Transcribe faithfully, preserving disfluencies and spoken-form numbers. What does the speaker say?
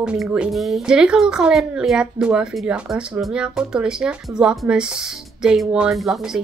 minggu ini. Jadi kalau kalian lihat dua video aku yang sebelumnya, aku tulisnya Vlogmas Day one, Vlogmas Day.